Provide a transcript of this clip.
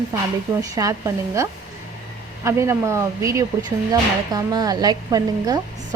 ஃபேமிலிக்கும் ஷேர் பண்ணுங்கள். அப்படியே நம்ம வீடியோ பிடிச்சிருந்தா மறக்காமல் லைக் பண்ணுங்கள்.